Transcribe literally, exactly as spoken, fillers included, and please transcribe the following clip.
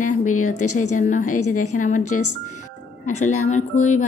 না ভিডিওতে, সেই জন্য। এই যে দেখেন আমার ড্রেস, আসলে আমার খুবই।